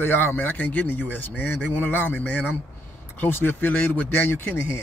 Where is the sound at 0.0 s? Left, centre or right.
Left.